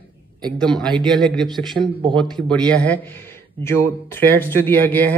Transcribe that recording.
एकदम आइडियल है। Grip section बहुत ही बढ़िया है। जो थ्रेड्स जो दिया गया है।